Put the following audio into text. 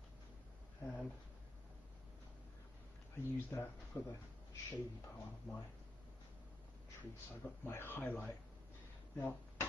And I use that for the shady part of my tree, so I've got my highlight. Now,